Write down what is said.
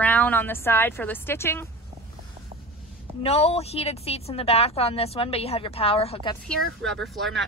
Brown on the side for the stitching. No heated seats in the back on this one, but you have your power hookups here, rubber floor mat.